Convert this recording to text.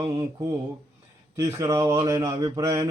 తీసుకురావాలనే అభిప్రాయాన్ని.